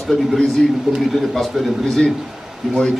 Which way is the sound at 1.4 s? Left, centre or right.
Centre.